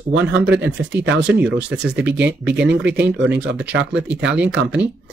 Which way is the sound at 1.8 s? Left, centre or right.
Centre.